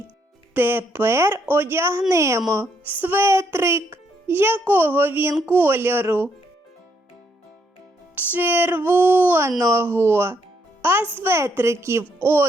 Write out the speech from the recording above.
Тепер одягнемо светрик. Якого він кольору? Червоного. А светриків.